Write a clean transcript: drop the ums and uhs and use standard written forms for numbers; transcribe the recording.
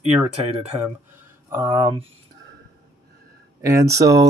irritated him. And so